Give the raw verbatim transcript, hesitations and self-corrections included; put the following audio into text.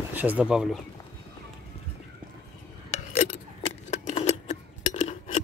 Сейчас добавлю.